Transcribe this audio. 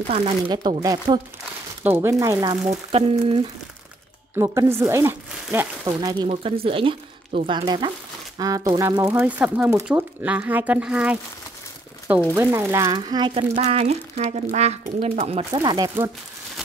Toàn là những cái tổ đẹp thôi. Tổ bên này là 1 cân, 1,5 cân này. Đây, tổ này thì 1,5 cân nhé. Tổ vàng đẹp lắm. Tổ này màu hơi sậm hơn một chút là 2,2 cân. Tổ bên này là 2,3 cân nhé, 2,3 cân cũng nguyên bọng mật rất là đẹp luôn.